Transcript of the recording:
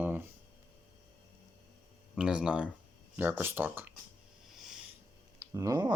Не знаю, якось так. Ну,